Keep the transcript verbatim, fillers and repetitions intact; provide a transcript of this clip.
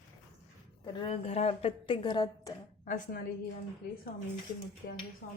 तर घरा प्रत्येक घरात असणारी ही आमची स्वामींची मूर्ती आहे. स्वामी.